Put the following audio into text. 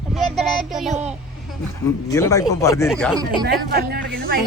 Birthday to you. നീലടാ ഇപ്പം പറഞ്ഞിരിക്കാം.